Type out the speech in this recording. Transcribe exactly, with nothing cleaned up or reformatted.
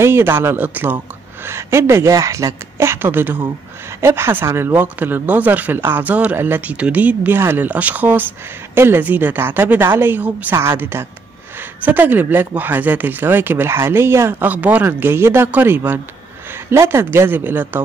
جيد على الإطلاق. النجاح لك، احتضنه. ابحث عن الوقت للنظر في الأعذار التي تدين بها للأشخاص الذين تعتمد عليهم سعادتك. ستجلب لك محاذاة الكواكب الحالية أخبارا جيدة قريبا. لا تنجذب إلى.